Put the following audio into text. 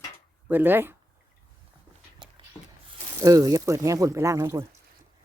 เปิดเลย เออ อย่าเปิดแฮงพุ่น ไปล้างทางพุ่น